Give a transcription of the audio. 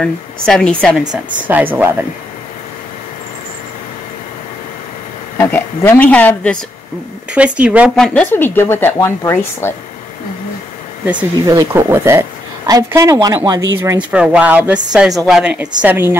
$1.77, size 11. Okay, then we have this twisty rope one. This would be good with that one bracelet. This would be really cool with it. I've kind of wanted one of these rings for a while. This size 11, it's 79.